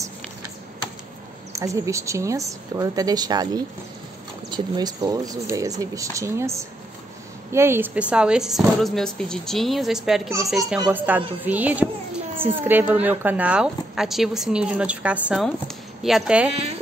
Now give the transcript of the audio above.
As revistinhas, que eu vou até deixar ali. O tio do meu esposo veio as revistinhas. E é isso, pessoal. Esses foram os meus pedidinhos. Eu espero que vocês tenham gostado do vídeo. Se inscreva no meu canal, ative o sininho de notificação e até